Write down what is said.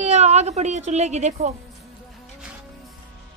आग पड़ी है चूल्हे की, देखो।